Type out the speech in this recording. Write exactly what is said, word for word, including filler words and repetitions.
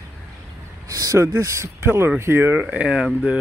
So this pillar here and uh,